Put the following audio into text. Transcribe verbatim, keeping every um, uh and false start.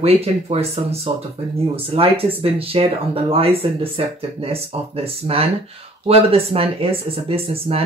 Waiting for some sort of a news. Light has been shed on the lies and deceptiveness of this man. Whoever this man is, is a businessman.